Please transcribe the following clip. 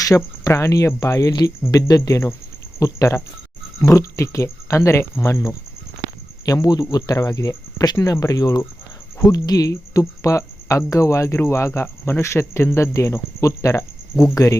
ಮನುಷ್ಯ ಪ್ರಾಣಿಯ ಬಾಯಲ್ಲಿ ಬಿದ್ದದ್ದೇನು? ಉತ್ತರ: ಮೃತ್ತಿಕೆ, ಅಂದರೆ ಮಣ್ಣು ಎಂಬುದು ಉತ್ತರವಾಗಿದೆ. ಪ್ರಶ್ನೆ ನಂಬರ್ 7, ಹುಗ್ಗಿ ತುಪ್ಪ ಅಗ್ಗವಾಗಿರುವಾಗ ಮನುಷ್ಯ ತಿಂದದ್ದೇನು? ಉತ್ತರ: ಗುಗ್ಗರಿ.